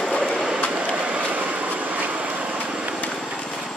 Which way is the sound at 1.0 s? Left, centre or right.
Right.